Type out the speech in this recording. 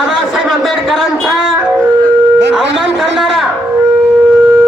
बाबासाहेब आंबेडकरांचा अवमान करणारा.